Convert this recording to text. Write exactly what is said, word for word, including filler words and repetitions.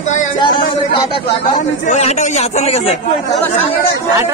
ওই আটা ওই হাসানের কাছে।